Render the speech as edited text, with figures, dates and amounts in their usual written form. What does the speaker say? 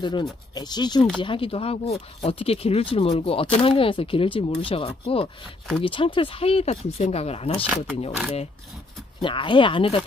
들은 애지중지하기도 하고 어떻게 기를 줄 모르고 어떤 환경에서 기를 줄 모르셔갖고 거기 창틀 사이에다 둘 생각을 안 하시거든요. 원래 그냥 아예 안에다.